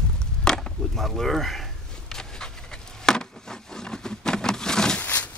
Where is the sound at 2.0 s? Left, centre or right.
Centre.